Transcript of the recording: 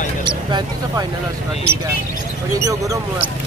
3500 final है उसका, ठीक है। और ये जो गुरम है?